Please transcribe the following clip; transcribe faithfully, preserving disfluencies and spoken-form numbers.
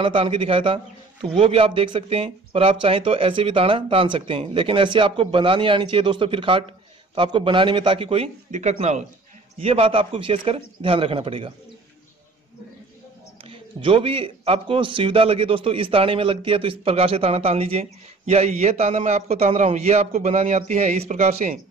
तान के दिखाया था, तो वो भी आप देख सकते हैं। और आप चाहें तो ऐसे भी ताना तान सकते हैं, लेकिन ऐसे आपको बनानी आनी चाहिए दोस्तों फिर खाट, तो आपको बनाने में ताकि कोई दिक्कत ना हो, ये बात आपको विशेषकर ध्यान रखना पड़ेगा। जो भी आपको सुविधा लगे दोस्तों, इस ताने में लगती है तो इस प्रकार से ताना तान लीजिए, या ये ताना मैं आपको तान रहा हूँ ये आपको बनानी आती है इस प्रकार से।